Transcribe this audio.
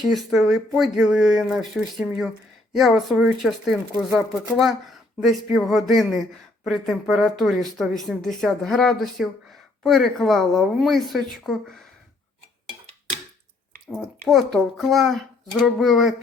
Чистили, поділили на всю сім'ю. Я от свою частинку запекла десь півгодини при температурі 180 градусів, переклала в мисочку, от, потовкла, зробила.